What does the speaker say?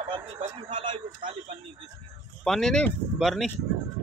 पन्नी नहीं, बरनी।